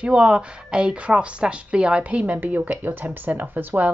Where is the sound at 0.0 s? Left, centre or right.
Centre.